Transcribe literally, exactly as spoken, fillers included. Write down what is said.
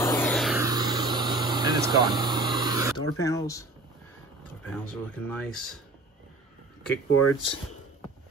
And it's gone. Door panels. Door panels are looking nice. Kickboards.